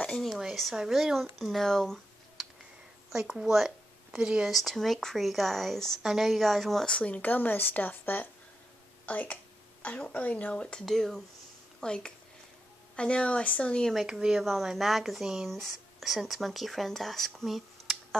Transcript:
Anyway, so I really don't know, like, what videos to make for you guys. I know you guys want Selena Gomez stuff, but, like, I don't really know what to do. Like, I know I still need to make a video of all my magazines since Monkey Friends asked me.